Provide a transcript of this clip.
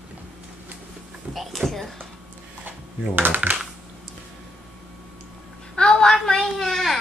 Thank you. You're welcome. I'll wash my hands.